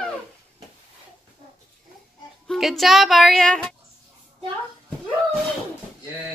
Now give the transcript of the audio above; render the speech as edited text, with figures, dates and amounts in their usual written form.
Good job, Aria. Stop rolling. Yeah.